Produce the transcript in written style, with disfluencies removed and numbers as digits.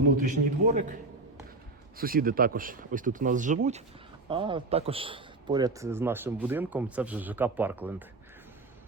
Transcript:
Внутрішній дворик. Сусіди також ось тут у нас живуть, а також поряд з нашим будинком це вже ЖК Паркленд.